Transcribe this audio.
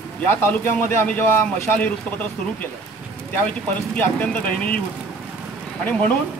या तालुक्यामध्ये आम्ही जेव्हा मशाल हे वृत्तपत्र सुरू केलं त्यावेळची परिस्थिती अत्यंत दयनीय होती आणि म्हणून.